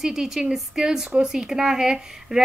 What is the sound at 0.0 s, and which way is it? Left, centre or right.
A woman's voice, centre.